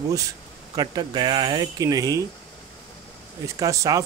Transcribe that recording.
Bush cut गया है कि नहीं। इसका शाफ्ट।